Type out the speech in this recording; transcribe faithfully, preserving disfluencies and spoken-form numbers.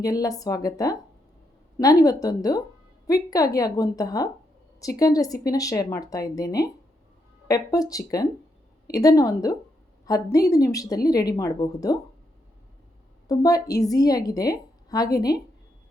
ಎಲ್ಲ ಸ್ವಾಗತ. ನಾನಿವತ್ತೊಂದು ಕ್ವಿಕ್ಕಾಗಿ ಆಗುವಂತಹ ಚಿಕನ್ ರೆಸಿಪಿನ ಶೇರ್ ಮಾಡ್ತಾ ಇದ್ದೇನೆ. Pepper chicken. ಇದನ್ನು ಒಂದು ಹದಿನೈದು ನಿಮಿಷದಲ್ಲಿ ರೆಡಿ ಮಾಡಬಹುದು. ತುಂಬ ಈಸಿಯಾಗಿದೆ, ಹಾಗೆಯೇ.